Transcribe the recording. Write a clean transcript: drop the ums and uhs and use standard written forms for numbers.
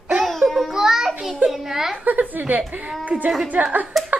壊してない？マジでぐちゃぐちゃ。